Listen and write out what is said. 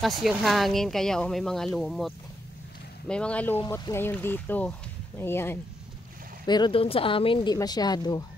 Malakas yung hangin kaya oh, may mga lumot. May mga lumot ngayon dito. Ayan. Pero doon sa amin di masyado.